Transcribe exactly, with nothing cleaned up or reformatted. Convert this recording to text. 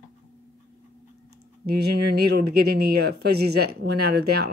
Using your needle to get any uh, fuzzies that went out of the outline.